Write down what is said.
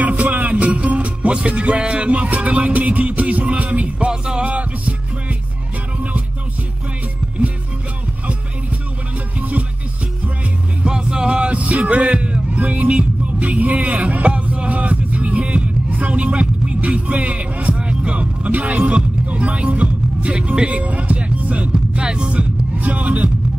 Gotta find me. What's 50 grand? To a motherfucker like me, can you please remind me? Ball so hard. This shit crazy. Y'all don't know that don't shit phase. And that's to go 0 for 82 when I look at you like this shit crazy. Ball so hard. Shit real. We ain't even be here. Ball so hard. Since we here, it's only right that we be fair. Psycho, I'm liable to go Michael. Take your pick. Jackson, Tyson, Jordan.